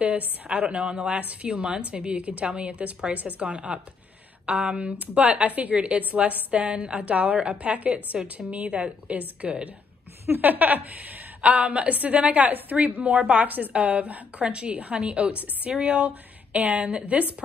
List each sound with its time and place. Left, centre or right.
0.0 s a woman's voice: right
0.7 s a woman's voice: right
8.6 s speech: right
10.4 s a woman's voice: right
16.0 s a woman's voice: right